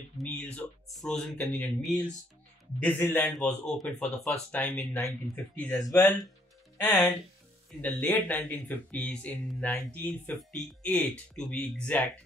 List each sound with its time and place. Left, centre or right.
0.2 s speech: centre